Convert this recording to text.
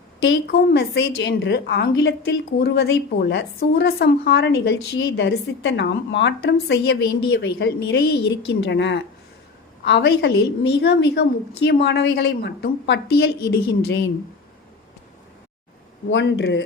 Take home message என்று ஆங்கிலத்தில் கூறுவதைப் போல சூரசம்ஹார நிகழ்ச்சியை தரிசித்த நாம் மாற்றம் செய்ய வேண்டியவைகள் நிறைய இருக்கின்றன. அவைகளில் மிக மிக முக்கியமானவைகளை மட்டும் பட்டியல் இடுகின்றேன். 1.